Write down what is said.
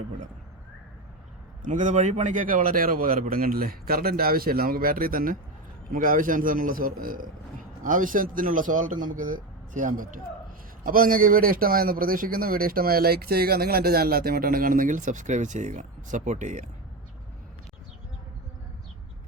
നമുക്കിത് വഴിപ്പണിക്കൊക്കെ വളരെയേറെ ഉപകാരപ്പെടും. കണ്ടില്ലേ, കറണ്ടിന്റെ ആവശ്യമില്ല. നമുക്ക് ബാറ്ററി തന്നെ നമുക്ക് ആവശ്യത്തിനുള്ള സോളർ നമുക്കിത് ചെയ്യാൻ പറ്റും. അപ്പോൾ നിങ്ങൾക്ക് ഈ വീഡിയോ ഇഷ്ടമായെന്ന് പ്രതീക്ഷിക്കുന്നു. വീഡിയോ ഇഷ്ടമായ ലൈക്ക് ചെയ്യുക. നിങ്ങൾ എന്റെ ചാനൽ ആദ്യമായിട്ടാണ് കാണുന്നതെങ്കിൽ സബ്സ്ക്രൈബ് ചെയ്യുക, സപ്പോർട്ട് ചെയ്യുക.